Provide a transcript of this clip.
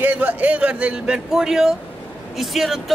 Edward del Mercurio hicieron todo.